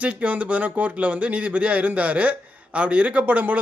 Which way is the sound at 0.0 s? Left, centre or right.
Right.